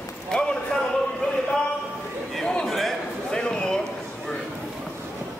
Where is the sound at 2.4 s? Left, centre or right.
Centre.